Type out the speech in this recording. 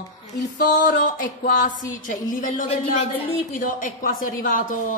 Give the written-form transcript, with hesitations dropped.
Il foro è quasi, cioè il livello del liquido è quasi arrivato.